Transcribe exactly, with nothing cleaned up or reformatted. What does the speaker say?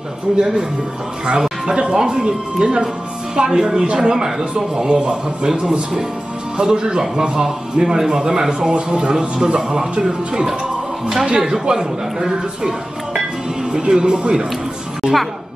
中间这个地方。孩子，把这黄是人家你你正常买的酸黄瓜吧，它没有这么脆，它都是软不拉塌，没发现吗？咱买的酸黄瓜成型都都软不拉，这个是脆的，这也是罐头的，但是是脆的，所以这个那么贵点。串。